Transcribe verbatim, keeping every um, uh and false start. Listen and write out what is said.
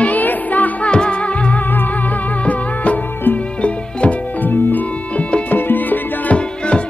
Saha. Di jalan.